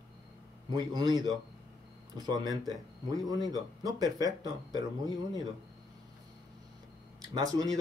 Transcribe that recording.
Muy unido, usualmente. Muy unido. No perfecto, pero muy unido. Más unido.